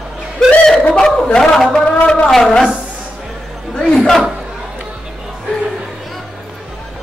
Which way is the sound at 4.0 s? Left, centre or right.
Centre.